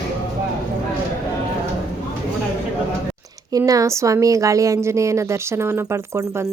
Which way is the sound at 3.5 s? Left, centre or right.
Right.